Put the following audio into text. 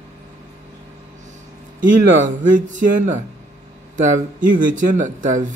Ils retiennent ta vie.